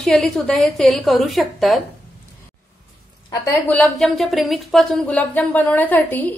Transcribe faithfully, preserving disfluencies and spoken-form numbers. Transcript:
सुद्धा हे सेल करू शकतात. आता या गुलाबजामच्या प्रीमिक्स पासून गुलाबजाम बनवण्यासाठी.